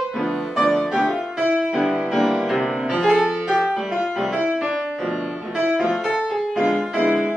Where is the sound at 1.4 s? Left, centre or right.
Right.